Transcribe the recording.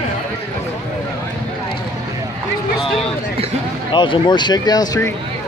Oh, is there more Shakedown Street?